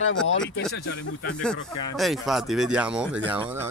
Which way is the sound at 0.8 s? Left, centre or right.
Left.